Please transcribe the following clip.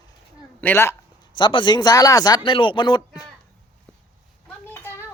นี่ละสรรพสิงสาราสัตว์ในโลกมนุษย์ มันมีแต่เฮา